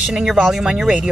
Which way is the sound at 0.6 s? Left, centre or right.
Centre.